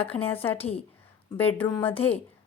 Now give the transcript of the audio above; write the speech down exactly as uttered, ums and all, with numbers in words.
राखण्यासाठी बेडरूममध्ये.